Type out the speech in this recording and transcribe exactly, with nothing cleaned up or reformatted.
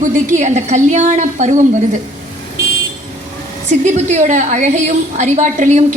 புத்திக்கு அந்த கல்யாண பருவம் வருது. சித்தி புத்தியோட அழகையும் அறிவாற்றலையும்.